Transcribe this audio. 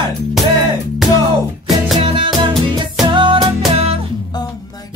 말해도 괜찮아, 널 위해서라면. Oh my.